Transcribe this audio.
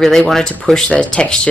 Really wanted to push those textures.